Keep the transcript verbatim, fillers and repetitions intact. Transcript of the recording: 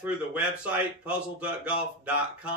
Through the website, puzzle duck golf dot com.